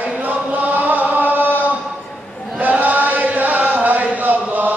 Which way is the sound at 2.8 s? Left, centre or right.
Right.